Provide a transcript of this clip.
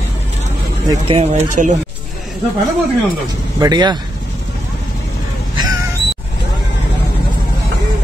देखते हैं भाई, चलो। पहले पहुंच गए हम लोग। बढ़िया।